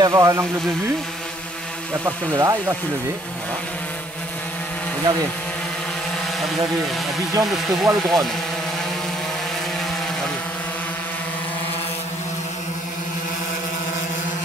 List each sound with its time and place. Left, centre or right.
0.0 s speech: right
2.0 s speech: right
5.1 s speech: right
7.8 s speech: centre